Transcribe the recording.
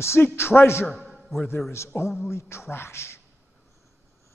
Seek treasure where there is only trash.